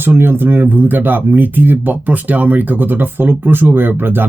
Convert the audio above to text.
নিয়ন্ত্রণের ভূমিকাটা নীতির প্রশ্নে আমেরিকা কতটা ফলপ্রসূ হবে আপনারা জানেন।